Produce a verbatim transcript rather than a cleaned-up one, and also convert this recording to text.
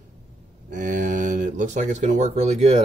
And it looks like it's gonna work really good.